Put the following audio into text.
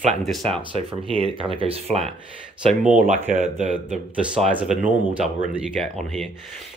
Flattened this out, so from here it kind of goes flat, so more like the size of a normal double room that you get on here.